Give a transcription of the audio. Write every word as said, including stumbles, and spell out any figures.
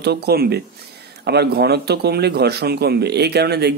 কমবে, আবার ঘনত্ব কমলে ঘর্ষণ কমবে। এই কারণে দেখবে।